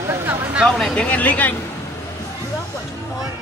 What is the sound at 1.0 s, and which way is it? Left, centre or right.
Speech, centre.